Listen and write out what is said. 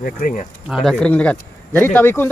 Dah kering ya? Dah kering dia kan. Jadi tawiku.